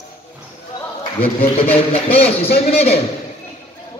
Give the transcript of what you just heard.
Good for 2 by De La Cruz. Isang minuto.